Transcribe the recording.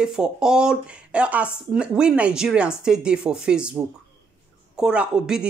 For all as we Nigerians stay there for Facebook. Korra Obidi.